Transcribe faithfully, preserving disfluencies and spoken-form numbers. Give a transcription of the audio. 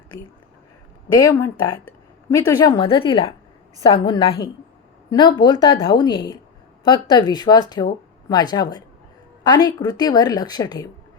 देव म्हणतात, मी तुझ्या मदतीला सांगून नाही, न बोलता धावून येईल. फक्त विश्वास ठेव माझ्यावर आणि कृतीवर लक्ष ठेव.